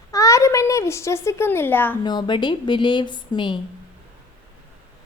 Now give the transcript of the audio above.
ആരും എന്നെ വിശ്വസിക്കുന്നില്ല. Nobody believes me.